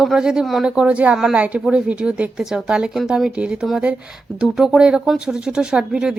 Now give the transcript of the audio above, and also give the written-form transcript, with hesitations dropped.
তোমরা যদি মনে করো যে আমার নাইটি পরে ভিডিও দেখতে চাও, তাহলে কিন্তু আমি ডেলি তোমাদের দুটো করে এরকম ছোটো ছোটো শর্ট ভিডিও।